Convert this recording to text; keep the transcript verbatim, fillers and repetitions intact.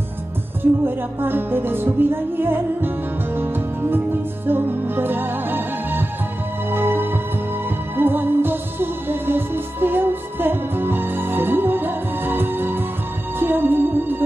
Yo era parte de su vida y él mi sombra. Cuando supe que existía usted, señora, ya mi mundo.